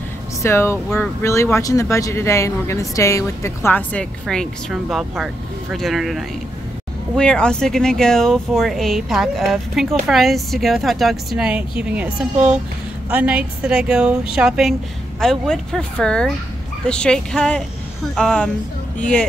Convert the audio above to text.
So we're really watching the budget today, and we're gonna stay with the classic Frank's from Ballpark for dinner tonight. We're also gonna go for a pack of crinkle fries to go with hot dogs tonight, keeping it simple on nights that I go shopping. I would prefer the straight cut. You get